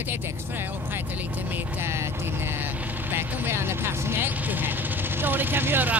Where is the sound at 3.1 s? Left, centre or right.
Right.